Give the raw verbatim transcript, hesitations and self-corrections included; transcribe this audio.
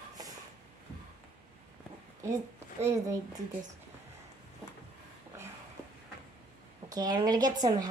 It, they do this. Okay, I'm gonna get some help.